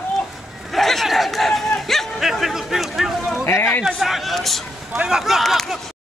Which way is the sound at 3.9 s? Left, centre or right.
Centre.